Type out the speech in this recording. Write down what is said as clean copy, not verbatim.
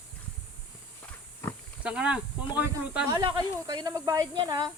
Saan ka na? Huwag mo kami pulutan. Bahala kayo. Kayo na magbayad niyan ha.